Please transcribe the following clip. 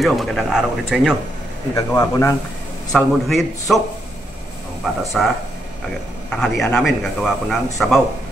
Magandang araw ulit sa inyo. Gagawa ko ng salmon head soup para sa tanghalian namin. Gagawa ko ng sabaw.